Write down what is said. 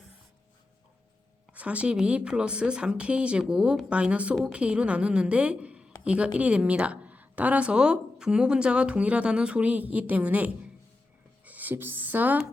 42 플러스 3k제곱 마이너스 5k로 나눴는데 얘가 1이 됩니다. 따라서 분모 분자가 동일하다는 소리이기 때문에 14.